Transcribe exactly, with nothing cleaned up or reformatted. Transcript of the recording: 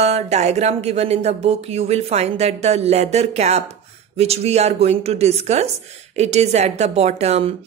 Diagram given in the book, you will find that the leather cap which we are going to discuss, it is at the bottom.